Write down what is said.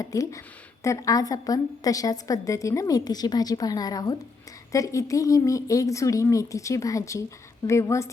तर आज आपण तशाच पद्धतीनं मेथीची भाजी पाहणार आहोत. तर इथेही मी एक जुडी मेथीची भाजी व्यवस्थित.